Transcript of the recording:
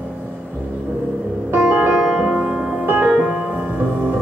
(no speech)